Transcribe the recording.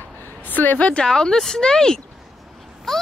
Slither down the snake.